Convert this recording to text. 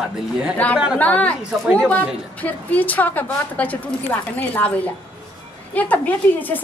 देलियै हैं एतबा ने कहली, ई सब पहिने बुझै लए। फेर पीछा के बात कहै छै टुनकीबा के नहि लाबै लए। एक तऽ बेटी जे छै।